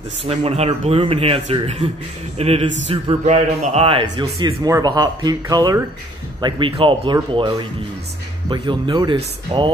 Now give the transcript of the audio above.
The Slim 100 Bloom Enhancer, and it is super bright on the eyes. You'll see it's more of a hot pink color, like we call blurple LEDs. But you'll notice all